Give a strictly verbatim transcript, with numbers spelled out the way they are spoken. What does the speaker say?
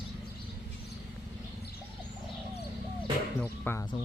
นกป่าสง